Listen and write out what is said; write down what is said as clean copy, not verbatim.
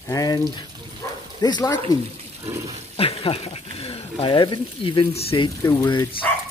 And there's lightning. I haven't even said the words.